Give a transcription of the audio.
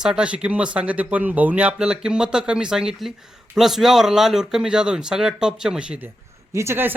60 अशी किंमत सांगते, पण भाऊने आपल्याला किंमत कमी सांगितली, प्लस व्यवहाराला आल्यावर कमी जादा होईल. सगळ्यात टॉपच्या म्हशी त्या. हिचे काय?